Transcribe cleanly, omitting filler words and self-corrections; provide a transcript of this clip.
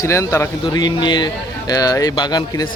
ছিলেন, তারা কিন্তু ঋণ নিয়ে এই বাগান কিনেছে।